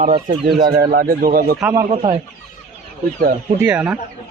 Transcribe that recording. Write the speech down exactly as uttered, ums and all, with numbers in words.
আছে, যে জায়গায় লাগে যোগাযোগ। খামার কোথায়? পুটিয়া না?